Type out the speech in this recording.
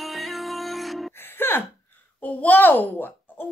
Huh. Whoa.